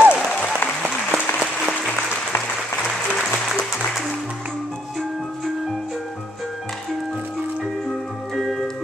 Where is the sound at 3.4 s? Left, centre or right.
Centre.